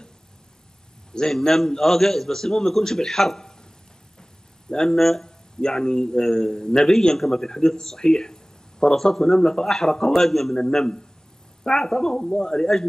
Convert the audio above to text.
زي النمل، جائز، بس المهم ما يكونش بالحرق، لأن يعني نبيا كما في الحديث الصحيح قرصته نملة فأحرق واديا من النمل، فعاتبه الله لأجل.